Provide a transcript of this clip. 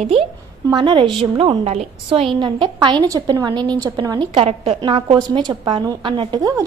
మన రెజ్యూమ్లో ఉండాలి. సో ఏంటంటే పైన చెప్పినవన్నీ, నేను చెప్పినవన్నీ కరెక్ట్, నా కోసమే చెప్పాను అన్నట్టుగా.